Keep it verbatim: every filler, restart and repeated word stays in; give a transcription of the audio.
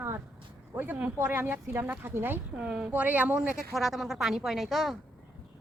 ওই যে পরে আমি আর ছিলাম না, থাকি নাই। পরে এমন একে খরা, তেমন করে পানি পায় নাই তো।